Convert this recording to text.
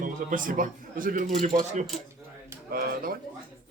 Уже спасибо. Уже вернули башню. Давай.